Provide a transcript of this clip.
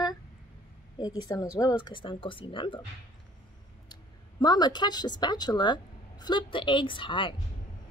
Y aquí están los huevos que están cocinando. Mama, catch the spatula. Flip the eggs high.